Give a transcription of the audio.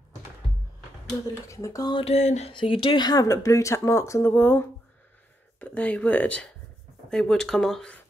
Another look in the garden. So you do have, look, blue tack marks on the wall, but they would come off.